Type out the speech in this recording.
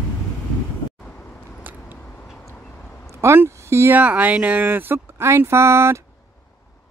Und hier eine Zugeinfahrt.